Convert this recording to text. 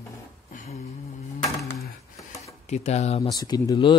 Kita masukin dulu.